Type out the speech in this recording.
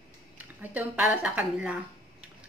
Ito yung para sa kanila.